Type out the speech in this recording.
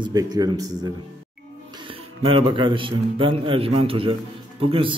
Bekliyorum sizleri. Merhaba kardeşlerim, ben Ercüment Hoca. Bugün